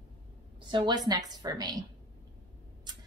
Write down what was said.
So what's next for me?